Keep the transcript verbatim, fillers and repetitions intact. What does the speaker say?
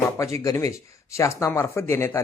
मापाचे गणवेश शासनामार्फत देण्यात आले.